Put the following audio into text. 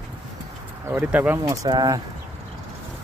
Ahorita vamos a